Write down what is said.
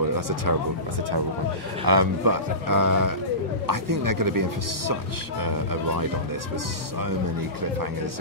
That's a terrible one. But I think they're going to be in for such a ride on this, with so many cliffhangers.